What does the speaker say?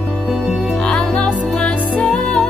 I lost myself.